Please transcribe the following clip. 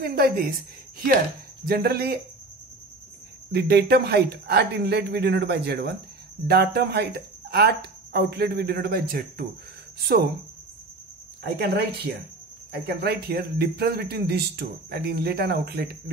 Mean by this, here generally the datum height at inlet we denote by Z1, datum height at outlet we denote by Z2. So I can write here difference between these two, at inlet and outlet.